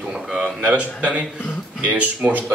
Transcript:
Tudtunk nevesíteni, és most.